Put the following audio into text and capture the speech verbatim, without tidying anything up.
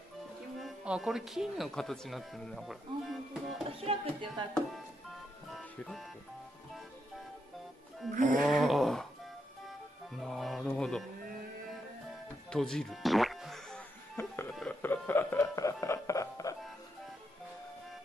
あ、これ木の形になってるな、これ。あ、本当だ。あ、開くっていうタイプ。開く。ああ、なるほど。閉じる。